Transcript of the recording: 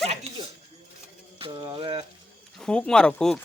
તો હવે ફૂક મારો, ફૂક.